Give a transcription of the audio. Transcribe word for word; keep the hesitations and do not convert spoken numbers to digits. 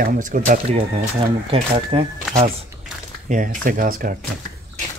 हम इसको दातरी कहते हैं। हम क्या काटते हैं? घास, ये ऐसे घास काटते हैं।